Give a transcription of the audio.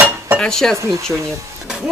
А сейчас ничего нет.